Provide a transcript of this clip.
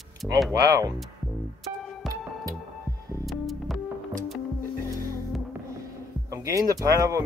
Oh wow. I'm getting the pineapple.